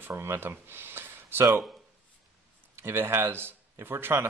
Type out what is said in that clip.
For momentum. So if we're trying to